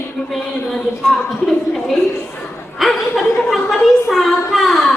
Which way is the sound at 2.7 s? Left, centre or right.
Centre.